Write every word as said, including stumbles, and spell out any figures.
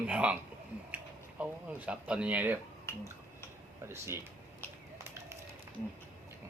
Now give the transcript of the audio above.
พี่น้อง เอาสับตอนนี้ไงเด้อ ก็จะสีก อืม